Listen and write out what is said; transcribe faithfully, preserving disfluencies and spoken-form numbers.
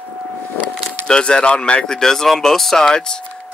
Does that automatically, does it on both sides.